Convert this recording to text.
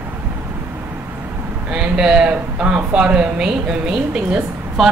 And for main thing is for